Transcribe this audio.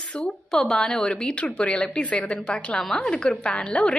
சூப்பர்பான ஒரு பீட்ரூட் பொரியல் எப்படி செய்கிறதுன்னு பார்க்கலாமா? அதுக்கு ஒரு பேனில் ஒரு